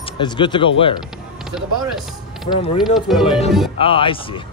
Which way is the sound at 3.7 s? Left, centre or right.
Centre.